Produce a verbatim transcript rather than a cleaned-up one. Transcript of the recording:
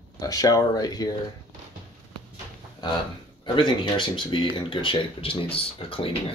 A shower right here. Um, everything here seems to be in good shape. It just needs a cleaning, I